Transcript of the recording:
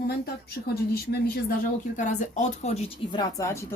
Momentach przychodziliśmy, mi się zdarzało kilka razy odchodzić i wracać i to.